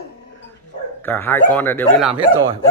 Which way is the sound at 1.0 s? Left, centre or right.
Centre.